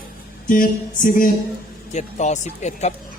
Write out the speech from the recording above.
7-11 7-11ครับ